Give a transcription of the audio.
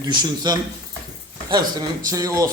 Düşünsen hepsinin şeyi o.